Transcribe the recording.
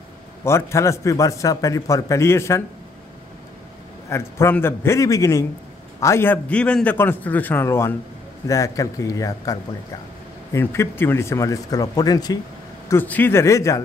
or Thlaspi bursa for palliation. And from the very beginning, I have given the constitutional one, the Calcarea carbonica, in 50 millesimal scale of potency to see the result.